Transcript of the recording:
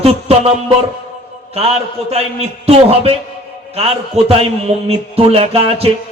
চতুর্থ নম্বর, কার কোথায় মৃত্যু হবে, কার কোথায় মৃত্যু লেখা আছে।